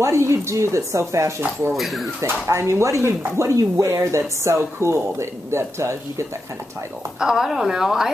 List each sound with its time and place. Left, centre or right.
0.0 s speech: right
1.7 s speech: centre
2.2 s speech: right
7.2 s a woman's voice: centre